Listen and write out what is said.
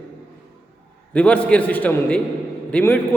Reverse gear system ఉంది. Remote.